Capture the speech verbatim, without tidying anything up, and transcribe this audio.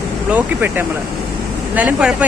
ബ്ലോക്കിൽ പെട്ട് നമ്മള്. എന്നാലും കുഴപ്പമില്ല.